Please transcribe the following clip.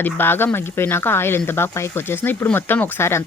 అది బాగా మగ్గిపోయినాక ఆయిల్ ఎంత బాగా పైకి వచ్చేసింది. ఇప్పుడు మొత్తం ఒకసారి.